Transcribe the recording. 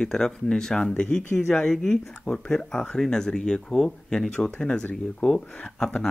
तरफ निशानदेही की जाएगी और फिर आखिरी नज़रिए को यानी चौथे नज़रिए को अपना।